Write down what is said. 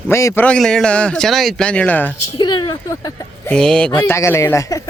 ಮೈ ಪರವಾಗಿಲ್ಲ ಹೇಳ, ಚೆನ್ನಾಗೈತೆ ಪ್ಲಾನ್ ಹೇಳ. ಏ ಗೊತ್ತಾಗಲ್ಲ ಹೇಳ.